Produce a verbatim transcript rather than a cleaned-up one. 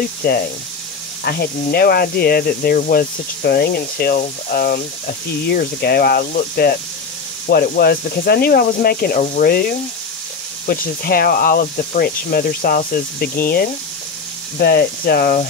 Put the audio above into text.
Velouté. I had no idea that there was such a thing until um, a few years ago. I looked up what it was because I knew I was making a roux, which is how all of the French mother sauces begin. But uh,